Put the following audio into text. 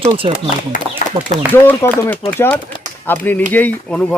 চলছে আপনার এখন বর্তমানে? জোর কদমে প্রচার, আপনি নিজেই অনুভব।